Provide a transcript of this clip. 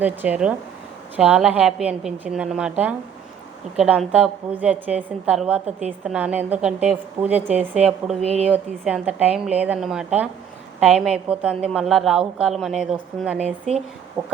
వచ్చారు. చాలా హ్యాపీ అనిపించింది అనమాట. ఇక్కడ అంతా పూజ చేసిన తర్వాత తీస్తున్నాను, ఎందుకంటే పూజ చేసేటప్పుడు వీడియో తీసేంత టైం లేదన్నమాట. టైం అయిపోతుంది, మళ్ళీ రాహుకాలం అనేది వస్తుంది అనేసి. ఒక.